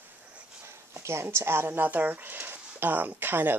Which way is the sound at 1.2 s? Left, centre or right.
Right.